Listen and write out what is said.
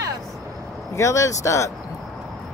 You gotta let it stuck.